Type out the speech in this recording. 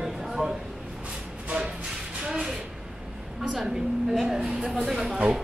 喺上邊，你放低個袋。好。